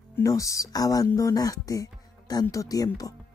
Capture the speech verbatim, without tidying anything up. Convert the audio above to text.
Nos abandonaste tanto tiempo.